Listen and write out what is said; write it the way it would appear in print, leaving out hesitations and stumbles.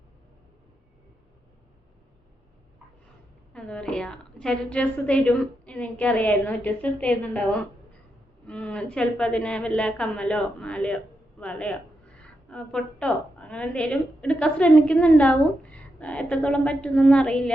എന്താ പറയുക, ചേട്ടൻ ഡ്രസ്സ് തരും എന്നെനിക്കറിയായിരുന്നു. ഡ്രസ്സ് എടുത്ത് തരുന്നുണ്ടാവും. ചിലപ്പോൾ അതിന് വല്ല കമ്മലോ മാലയോ വളയോ പൊട്ടോ അങ്ങനെ എന്തെങ്കിലും എടുക്കാൻ ശ്രമിക്കുന്നുണ്ടാവും. എത്രത്തോളം പറ്റുന്നൊന്നും അറിയില്ല.